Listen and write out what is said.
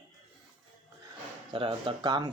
तर आता काम.